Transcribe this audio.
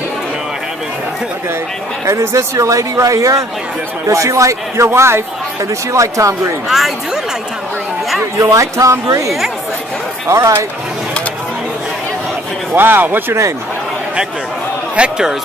No, I haven't. Okay. And is this your lady right here? Does Yes, my wife. she like your wife? And does she like Tom Green? I do like Tom Green, yeah. You like Tom Green? Yes, I do. All right. Wow. What's your name? Hector. Hector.